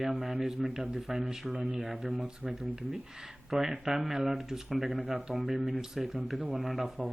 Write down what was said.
Management of the ఫైనాన్షియల్లోని 50 marks అయితే ఉంటుంది. Time allot చూసుకుంటే కనుక 90 మినిట్స్ అయితే ఉంటుంది, 1.5 అవర్.